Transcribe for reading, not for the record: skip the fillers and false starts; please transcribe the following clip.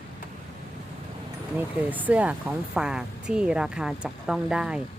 นี่คือเสื้อของฝากที่ราคาจับต้องได้